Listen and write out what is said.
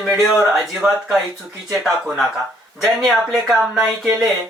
मीडियावर अजिबात काही चुकीचे टाकू नका. ज्यांनी आपले काम नाही केले.